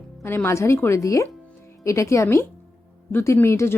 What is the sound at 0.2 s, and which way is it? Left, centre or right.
A woman's voice, left.